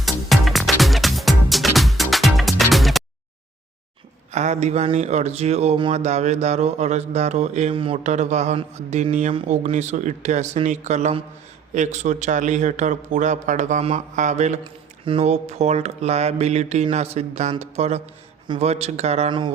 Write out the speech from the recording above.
આ દીવાની અરજીઓમાં દાવેદારો અરજદારોએ મોટર વાહન અધિનિયમ 1988ની કલમ 140 હેઠળ પૂરા પાડવામાં આવેલ નો ફોલ્ટ લાયબિલિટીના સિદ્ધાંત પર વચગાળાનું.